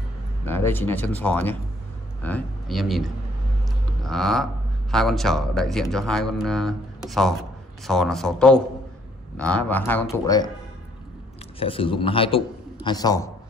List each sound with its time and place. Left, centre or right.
0.5 s speech: centre
4.0 s a sound: centre
4.9 s speech: centre
11.6 s a man's voice: centre